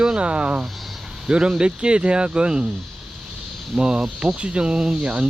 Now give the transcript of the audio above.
학교나 이런 몇 개의 대학은 뭐 복수 전공이 안.